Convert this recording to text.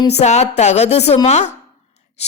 సా తగదు సుమా.